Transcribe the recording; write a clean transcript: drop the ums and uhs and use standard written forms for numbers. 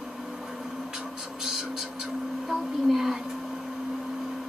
Talk some sense into him. Don't be mad.